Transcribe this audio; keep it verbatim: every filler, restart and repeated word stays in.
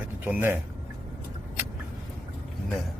좋네. 좋네.